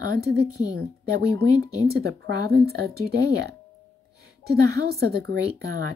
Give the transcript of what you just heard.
Unto the king that we went into the province of Judea, to the house of the great God.